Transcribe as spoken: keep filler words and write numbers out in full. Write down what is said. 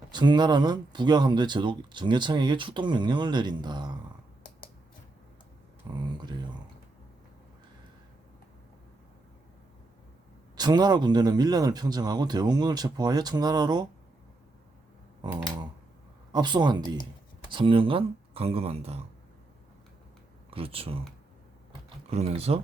청나라는 북양함대 제독 정여창에게 출동 명령을 내린다. 음, 그래요. 청나라 군대는 밀란을 평정하고 대원군을 체포하여 청나라로 어, 압송한 뒤 삼 년간 감금한다. 그렇죠. 그러면서.